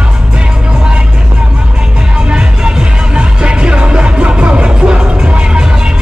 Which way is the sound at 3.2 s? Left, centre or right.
Right.